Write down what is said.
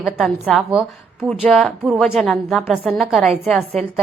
देवतांचा व पूजा पूर्वजनांना प्रसन्न करायचे असेल तर.